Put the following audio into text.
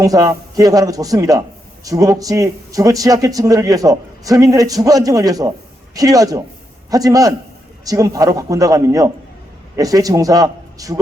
공사 개혁하는 거 좋습니다. 주거복지, 주거 취약계층들을 위해서, 서민들의 주거 안정을 위해서 필요하죠. 하지만 지금 바로 바꾼다고 하면요, SH공사 주거